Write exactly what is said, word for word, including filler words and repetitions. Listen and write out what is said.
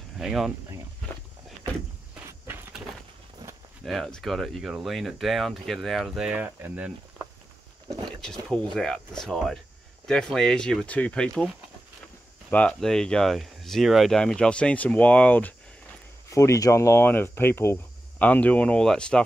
Hang on, hang on. Now it's got it, you got to lean it down to get it out of there, and then it just pulls out the side. Definitely easier with two people, but there you go, zero damage. I've seen some wild footage online of people undoing all that stuff.